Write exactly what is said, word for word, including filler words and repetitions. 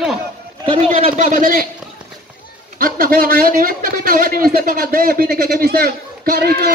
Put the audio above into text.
Carino nagmamadali. At nakuha ngayon, huwag na bitawan ni Mister Bacado. Binigay kay Mister Carino.